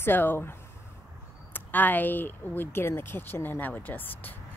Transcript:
So I would get in the kitchen and I would just